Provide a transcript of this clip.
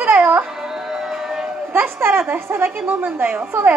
だよ。出したら出しただけ飲むんだよ。そうだよ。